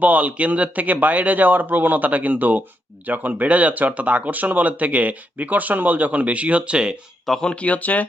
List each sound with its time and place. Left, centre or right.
0.0 s speech: right
7.3 s speech: centre
7.5 s speech: left